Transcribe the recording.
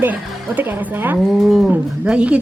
네, 어떻게 알았어요? 오, 나 이게.